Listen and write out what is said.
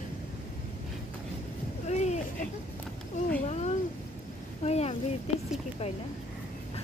उए, ओ वाउ, ओए, हामीले त्यही सिकेको होइन।